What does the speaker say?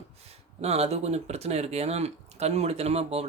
ஆனால் அது கொஞ்சம் பிரச்சனை இருக்குது. ஏன்னா கண் மூடித்தனமாக போக.